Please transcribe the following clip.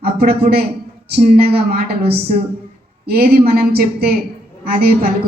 అప్పుడప్పుడే చిన్నగా మాటలు వస్తూ ఏది మనం చెప్తే అదే పలుకు.